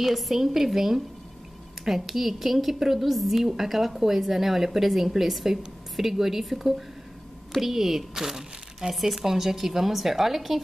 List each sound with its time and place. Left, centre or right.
0.0 s a woman's voice: centre